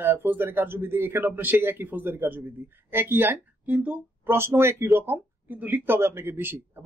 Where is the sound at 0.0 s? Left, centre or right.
Right.